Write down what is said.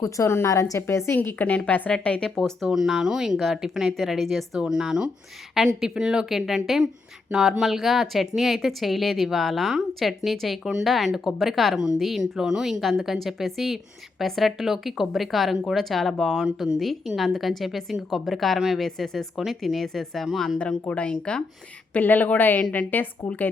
కూర్చొని ఉన్నారని చెప్పేసి ఇంక ఇక్కడ నేను పెసరట్టు అయితే పోస్తూ ఉన్నాను. ఇంకా టిఫిన్ అయితే రెడీ చేస్తూ ఉన్నాను. అండ్ టిఫిన్లోకి ఏంటంటే నార్మల్గా చట్నీ అయితే చేయలేదు ఇవాళ. చట్నీ చేయకుండా అండ్ కొబ్బరి కారం ఉంది ఇంట్లోనూ, ఇంక అందుకని చెప్పేసి పెసరట్టులోకి కొబ్బరి కారం కూడా చాలా బాగుంటుంది. ఇంక అందుకని చెప్పేసి ఇంక కొబ్బరి కారమే వేసేసేసుకొని తినేసేసాము అందరం కూడా. ఇంకా పిల్లలు కూడా ఏంటంటే స్కూల్కి.